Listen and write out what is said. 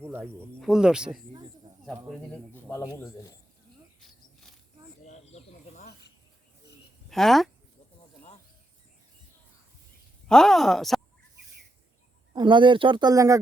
ফুল ধরছে। হ্যাঁ হ্যাঁ, আপনাদের চরতালডাঙ্গা।